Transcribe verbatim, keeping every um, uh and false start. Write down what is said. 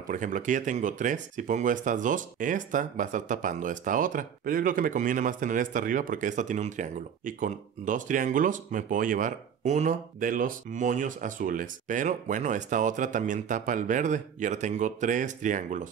Por ejemplo, aquí ya tengo tres. Si pongo estas dos, esta va a estar tapando esta otra. Pero yo creo que me conviene más tener esta arriba porque esta tiene un triángulo. Y con dos triángulos me puedo llevar uno de los moños azules. Pero bueno, esta otra también tapa el verde y ahora tengo tres triángulos.